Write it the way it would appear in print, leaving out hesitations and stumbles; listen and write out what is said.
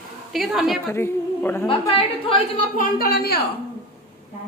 ଟିକେ ଧନିଆ ପଥରେ ପଢ଼ା। ବାପା, ଏଇଠି ଥୋଇଛି, ମୋ ଫୋନ ତଳେ ନିଅ।